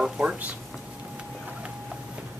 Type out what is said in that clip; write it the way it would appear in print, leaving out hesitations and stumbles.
Reports.